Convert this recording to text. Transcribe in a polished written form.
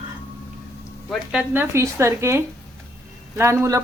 वाटतात ना फिश सारखे, लहान मुलं.